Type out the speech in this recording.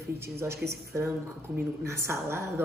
Fitness. Eu acho que esse frango que eu comi na salada do